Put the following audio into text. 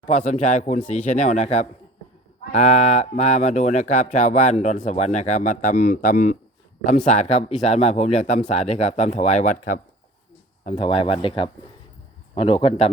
พ่อสมชายคุณศรี Channel นะครับ มาดูนะครับ ชาวบ้านดอนสวรรค์นะครับ มาตำสาดครับอีสานบ้านผมเรียกตำสาดด้วยครับตำถวายวัดครับ ตำถวายวัดด้วยครับ มาดูคนตำ